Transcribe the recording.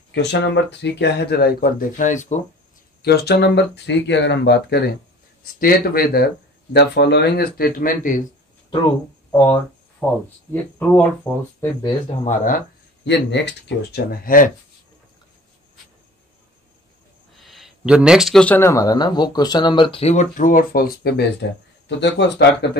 Question number 3 क्या है, जरा एक बार देखना है इसको। क्वेश्चन नंबर 3 की अगर हम बात करें, state whether the following statement is true और फॉल्स। ये ट्रू और फॉल्स पे बेस्ड हमारा ये नेक्स्ट क्वेश्चन है। जो नेक्स्ट क्वेश्चन है हमारा ना, वो क्वेश्चन नंबर 3, वो ट्रू और फॉल्स पे बेस्ड है। तो देखो स्टार्ट करते हैं।